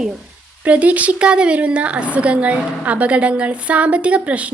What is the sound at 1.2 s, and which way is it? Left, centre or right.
A woman's voice, centre.